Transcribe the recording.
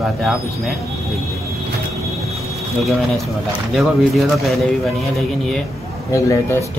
बातें आप इसमें लिख देंगे जो कि मैंने इसमें बताई। देखो वीडियो तो पहले भी बनी है, लेकिन ये एक लेटेस्ट।